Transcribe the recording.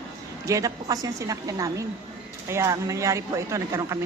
Jeddah po kasi ang sinakyan namin. Kaya ang nangyari po ito, nagkaroon kami.